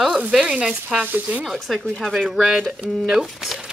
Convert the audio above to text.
Oh, very nice packaging. It looks like we have a red note.